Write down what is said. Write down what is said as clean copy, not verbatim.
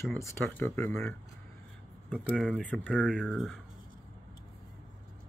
That's tucked up in there. But then you compare your